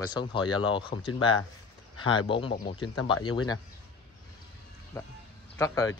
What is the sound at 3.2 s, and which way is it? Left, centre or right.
Speech, centre.